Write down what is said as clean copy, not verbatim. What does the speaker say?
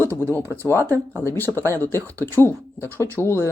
То будемо працювати, але більше питання до тих, хто чув. Так що чули,